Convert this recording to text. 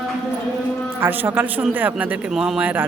আর সকাল সন্ধ্যে আপনাদেরকে মহামায়ার।